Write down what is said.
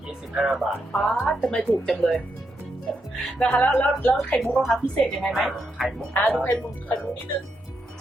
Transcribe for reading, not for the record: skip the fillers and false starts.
25 บาท ป๊าดทำไมถูกจังเลย นะคะแล้วไข่มุกราคาพิเศษยังไงไหม ไข่มุก ดูไข่มุกนิดนึง